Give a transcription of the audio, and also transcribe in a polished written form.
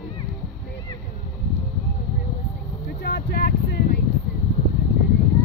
Good job, Jackson.